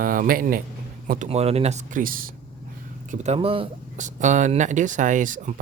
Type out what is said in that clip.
Magnet untuk Molenas Kriss. Okay, pertama, nut dia saiz 4.